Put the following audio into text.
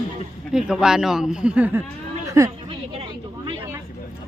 นี่ก็ว่าน้อง